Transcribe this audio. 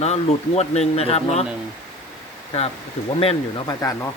เนาะหลุดงวดหนึ่งนะครับเนาะ หลุดงวดหนึ่ง ครับถือว่าแม่นอยู่เนาะพระอาจารย์เนาะ